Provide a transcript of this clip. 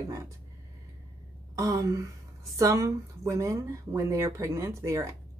Some women, when they are pregnant, they are